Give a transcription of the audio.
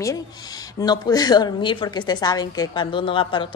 Miren, no pude dormir porque ustedes saben que cuando uno va para otro